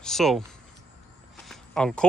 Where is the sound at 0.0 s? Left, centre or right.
Centre.